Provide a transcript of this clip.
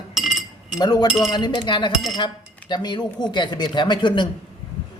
เหมือนลูกวัดดวงอันนี้เม็ดงานนะครับนะครับ จะมีลูกคู่แก่11แถมให้ชุดหนึ่ง